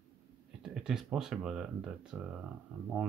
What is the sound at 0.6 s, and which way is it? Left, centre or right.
Speech, centre.